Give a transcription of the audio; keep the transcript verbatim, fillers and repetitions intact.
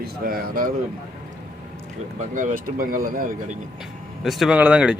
அதாவது பெங்கால், வெஸ்ட் பெங்காலில் தான் அது கிடைக்கும். வெஸ்ட் பெங்காலில் தான் கிடைக்கும்.